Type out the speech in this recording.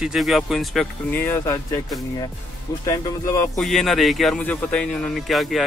चीज़ें भी आपको इंस्पेक्ट करनी है या सारी चेक करनी है। उस टाइम पे मतलब आपको ये ना रहे कि यार मुझे पता ही नहीं उन्होंने क्या किया।